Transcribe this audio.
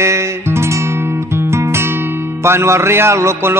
Pa' no arrearlo con los